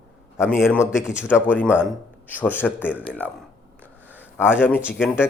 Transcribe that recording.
আমি এর মধ্যে কিছুটা পরিমাণ সর্ষের তেল দিলাম। আজ আমি চিকেনটা